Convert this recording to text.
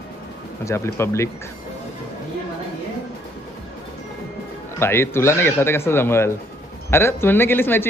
म्हणजे आपली पब्लिक. भाई, तुला नाही घेतला तर कसं जमल? अरे, तू नाही केलीस मॅच.